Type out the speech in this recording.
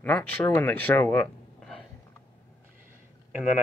Not sure when they show up. And then